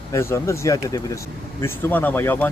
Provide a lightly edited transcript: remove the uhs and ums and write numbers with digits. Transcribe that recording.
Mezarını da ziyaret edebilirsiniz. Müslüman ama yabancı.